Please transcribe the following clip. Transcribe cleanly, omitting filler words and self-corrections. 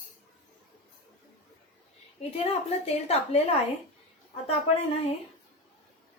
इथे ना आपलं तेल तापलेलं आहे. आता आपण आहे ना हे.